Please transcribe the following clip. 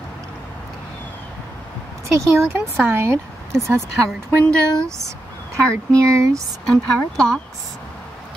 Taking a look inside, this has powered windows, powered mirrors, and powered locks.